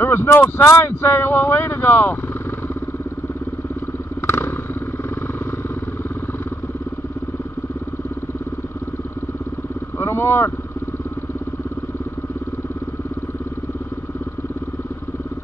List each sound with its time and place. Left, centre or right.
0.0 s speech: left
4.3 s motorcycle: left
9.9 s vehicle: left